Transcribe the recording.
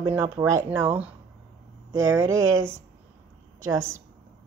Up right now. There it is. Just.